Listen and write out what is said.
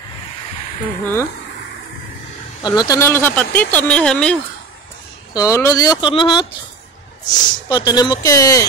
Al no tener los zapatitos, mis amigos. Solo Dios con nosotros. Pues tenemos que.